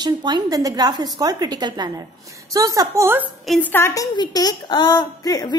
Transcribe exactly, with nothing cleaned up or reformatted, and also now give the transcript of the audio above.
Point, then the graph is called critical planar. So suppose in starting we take a we